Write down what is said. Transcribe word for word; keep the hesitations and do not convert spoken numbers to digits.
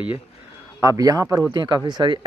ये अब यहाँ पर होती हैं काफ़ी सारी।